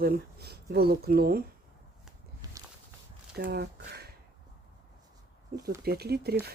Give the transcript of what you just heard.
Волокном. Так, ну, тут 5 літрів.